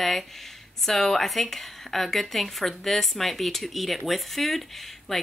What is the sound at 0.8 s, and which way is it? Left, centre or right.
Speech, centre.